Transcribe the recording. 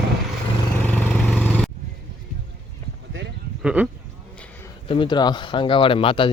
તો મિત્રો, આંગાવાડે માતાજી.